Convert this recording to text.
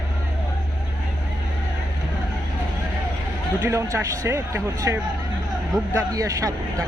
দুটি লঞ্চ আসছে, একটা হচ্ছে বুগদাদিয়া 7।